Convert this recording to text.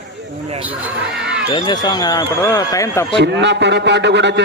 ఏం చేస్తాం ఇప్పుడు, టైం తక్కువ. చిన్న పొరపాటు కూడా.